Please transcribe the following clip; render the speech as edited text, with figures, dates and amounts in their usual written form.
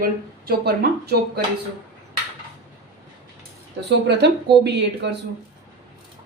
ચોપરમાં chop કરીશું. તો સૌપ્રથમ કોબી એડ કરશું.